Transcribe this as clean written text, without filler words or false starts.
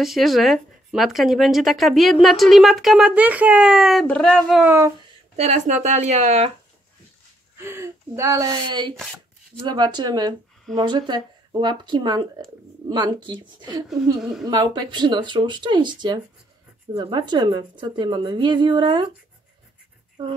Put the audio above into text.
Się, że matka nie będzie taka biedna, czyli matka ma dychę! Brawo! Teraz Natalia. Dalej. Zobaczymy. Może te łapki manki małpek przynoszą szczęście. Zobaczymy. Co tutaj mamy? Wiewiórę.